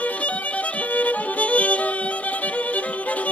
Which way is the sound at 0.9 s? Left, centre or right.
Left.